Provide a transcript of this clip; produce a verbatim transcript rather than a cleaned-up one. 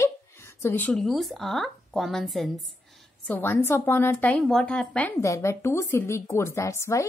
So we should use our common sense. So once upon a time, what happened? There were two silly goats. That's why.